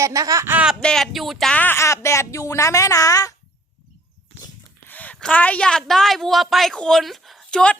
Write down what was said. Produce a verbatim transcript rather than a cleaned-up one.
ดนะคะ อาบแดดอยู่จ้า อาบแดดอยู่นะแม่นะ ใครอยากได้วัวไปขุนชุด